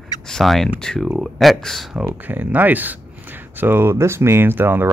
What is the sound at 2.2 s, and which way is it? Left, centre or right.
Speech, right.